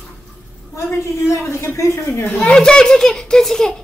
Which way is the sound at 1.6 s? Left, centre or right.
Left.